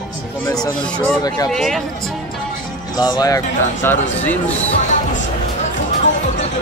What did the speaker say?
Começando o jogo daqui a pouco. Lá vai cantar os hinos.